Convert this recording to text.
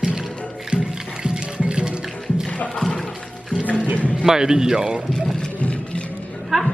卖力哦。